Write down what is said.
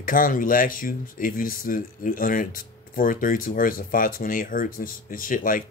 It kind of relax you if you just under 432 hertz or 528 hertz and shit like.